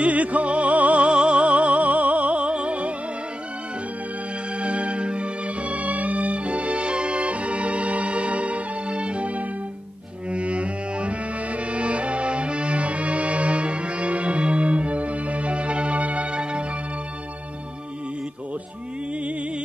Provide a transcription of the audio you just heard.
か。愛し。